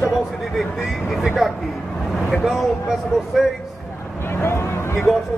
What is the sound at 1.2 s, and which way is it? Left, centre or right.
Speech, centre.